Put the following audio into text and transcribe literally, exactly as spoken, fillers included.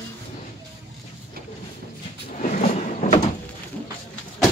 (no speech)